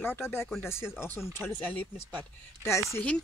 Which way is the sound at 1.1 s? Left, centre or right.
Centre.